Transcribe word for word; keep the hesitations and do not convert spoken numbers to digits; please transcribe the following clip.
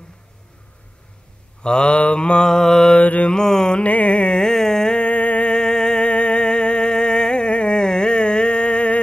আমার মনে।